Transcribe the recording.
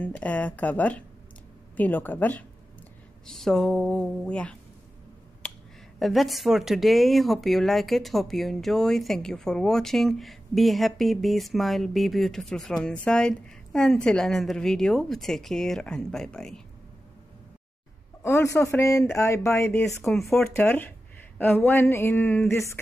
Cover, pillow cover. So yeah, that's for today. Hope you like it. Hope you enjoy. Thank you for watching. Be happy, be smile, be beautiful from inside. Until another video, take care and bye bye. Also friend, I buy this comforter, one in this.